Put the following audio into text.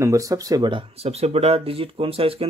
Number सबसे बड़ा digit कौन सा है इसके?